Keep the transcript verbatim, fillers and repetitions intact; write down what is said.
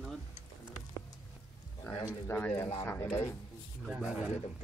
Dài dài làm ở đấy. Ba.